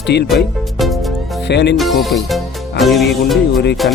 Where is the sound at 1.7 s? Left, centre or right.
Centre.